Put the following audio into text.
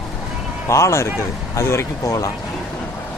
பாலம் இருக்குது, அது வரைக்கும் போகலாம்.